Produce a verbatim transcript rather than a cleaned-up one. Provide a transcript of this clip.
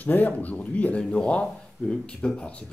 Aujourd'hui, elle a une aura euh, qui peut. Alors, c'est